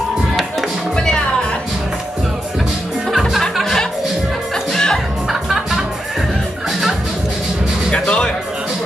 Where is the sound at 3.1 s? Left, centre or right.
Centre.